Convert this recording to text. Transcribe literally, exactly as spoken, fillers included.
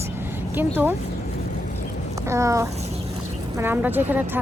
কিন্তু মানে আমরা যেখানে থাক।